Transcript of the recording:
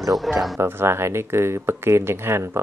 លោកចាំប្រសាហើយនេះគឺប្រគេនចង្ហាន់។